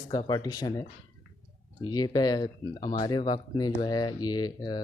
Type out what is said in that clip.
इसका पार्टीशन है। ये हमारे वक्त में जो है ये।